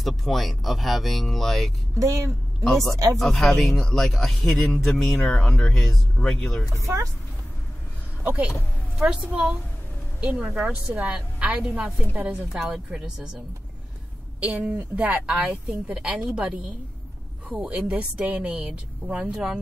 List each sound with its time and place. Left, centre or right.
0.0 s a man's voice: centre
2.0 s speech: right
2.6 s a man's voice: centre
5.3 s speech: centre
8.2 s a woman's voice: right
14.4 s a woman's voice: centre